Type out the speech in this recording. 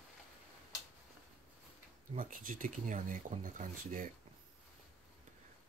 まあ、生地的にはね、こんな感じで。